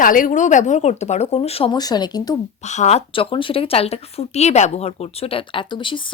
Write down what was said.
চালের গুঁড়োও ব্যবহার করতে পারো, কোনো সমস্যা নেই, কিন্তু ভাত যখন সেটাকে চালটাকে ফুটিয়ে ব্যবহার করছো, এটা এত বেশি।